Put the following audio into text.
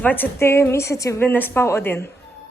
20 місяців він не спав один.